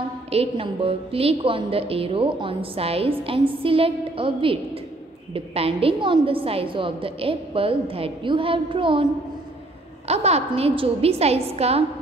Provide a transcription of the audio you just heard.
8 number, click on the arrow on size and select a width depending on the size of the apple that you have drawn. अब आपने जो भी size का